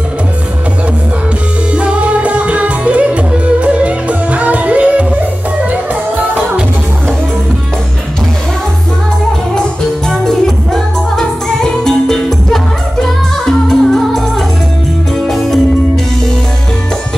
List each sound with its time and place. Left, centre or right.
1.8 s music: right
9.6 s music: centre
15.2 s music: centre